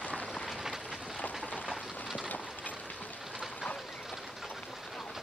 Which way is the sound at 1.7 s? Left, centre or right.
Centre.